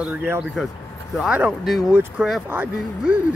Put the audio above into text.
Other gal because said, I don't do witchcraft, I do voodoo.